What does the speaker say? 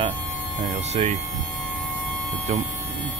And you'll see the dump.